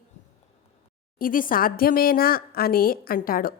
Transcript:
ఇది సాధ్యమేనా అని అంటాడు.